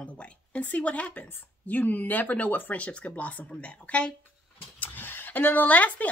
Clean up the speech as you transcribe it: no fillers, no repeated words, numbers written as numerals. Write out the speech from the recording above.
The way and see what happens. You never know what friendships could blossom from that, okay? And then the last thing